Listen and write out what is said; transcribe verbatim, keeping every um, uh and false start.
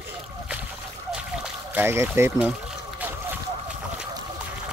Cái cái tiếp nữa.